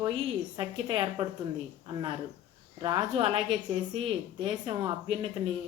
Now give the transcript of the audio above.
పోయి సఖ్యత ఏర్పడుతుంది అన్నారు. రాజు అలాగే చేసి దేశం అభ్యున్నతిని.